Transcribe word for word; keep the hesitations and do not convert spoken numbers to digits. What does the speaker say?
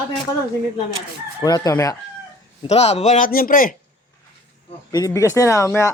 Ah, meron pa doon, simit namin natin. Kuha natin mamaya. Tara, baba natin yan, pre. Bigas na na mamaya.